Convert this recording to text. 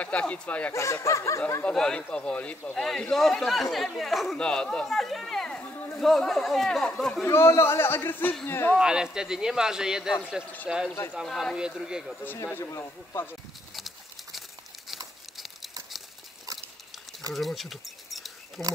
Tak, taki cwaniaka, dokładnie. No. Powoli, powoli, powoli. No to. No. No, dobra. Jolo, ale agresywnie! Ale wtedy nie ma, że jeden przez ten, że tam hamuje drugiego. To już nie będzie bolało. Patrz. Tylko że macie to.